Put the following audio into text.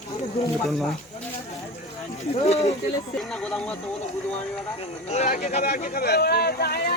2-9।